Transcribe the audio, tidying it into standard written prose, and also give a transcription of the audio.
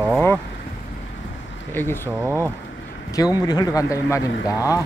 여기서 계곡물이 흘러간다 이 말입니다.